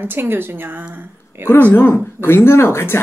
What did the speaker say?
안 챙겨주냐. 이런 식으로. 그러면 그 인간하고 같이.